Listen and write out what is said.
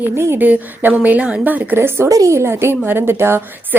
என்ன இது, நம்ம மேல அன்பா இருக்கிற சுடரி எல்லாத்தையும் மறந்துட்டா.